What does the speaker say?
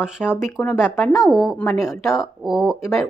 অস্বাভাবিক কোনো ব্যাপার না। ও মানে ওটা ও এবার।